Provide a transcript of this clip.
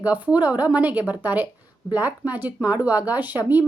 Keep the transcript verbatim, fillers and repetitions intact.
ಗಫೂರ್ ಅವರ ಮನೆಗೆ ಬರ್ತಾರೆ. ಬ್ಲ್ಯಾಕ್ ಮ್ಯಾಜಿಕ್ ಮಾಡುವಾಗ ಶಮೀಮಾ.